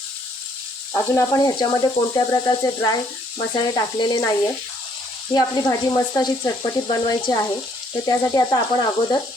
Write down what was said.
अजून आपण ह्याच्यामध्ये कोणत्या प्रकारचे ड्राय मसाले टाकलेले नाही आहेत. ही आपली भाजी मस्त अशी चटपटीत बनवायची आहे. तर त्यासाठी आता आपण अगोदर